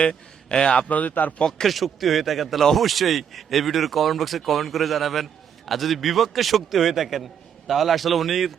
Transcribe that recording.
আপনারা যদি তার পক্ষের শক্তি হয়ে থাকেন তাহলে অবশ্যই এই ভিডিওর কমেন্ট বক্সে কমেন্ট করে জানাবেন। আর যদি বিপক্ষের শক্তি হয়ে থাকেন তাহলে আসলে উনি